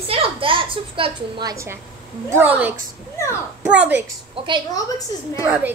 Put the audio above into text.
Instead of that, subscribe to my channel. Brobix. No. Brobix. Okay. Robux is mad. Brobix.